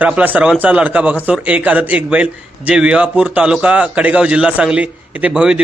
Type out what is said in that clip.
तर आपला सर्वांचा लाडका बकासूर, एक आदत एक बैल, जे विहापूर, तालुका कडेगाव, जिल्हा सांगली येथे भव्य.